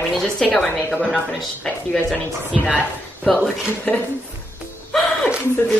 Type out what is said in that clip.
I'm gonna just take out my makeup. I'm not gonna, you guys don't need to see that, but look at this. It's a